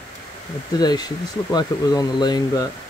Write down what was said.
It did actually just look like it was on the lean, but